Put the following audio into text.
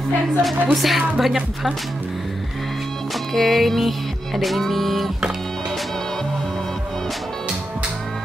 Buset, banyak banget. Oke, ini ada ini.